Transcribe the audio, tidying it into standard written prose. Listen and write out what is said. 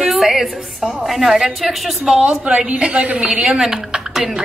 Say it's so soft. I know, I got two extra smalls, but I needed like a medium and didn't.